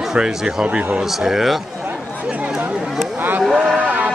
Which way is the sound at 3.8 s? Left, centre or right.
Right.